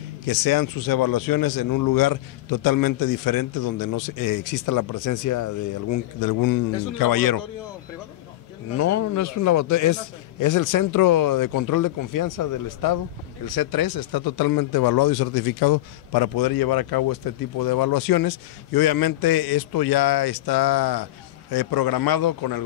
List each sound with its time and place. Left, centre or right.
0.3 s a man's voice: left
8.7 s a man's voice: left